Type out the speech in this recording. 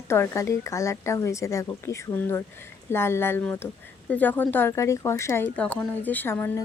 তরকারির কালারটা হয়েছে দেখো কি সুন্দর লাল লাল মতো। তো যখন তরকারি কষাই তখন ওই যে সামান্য।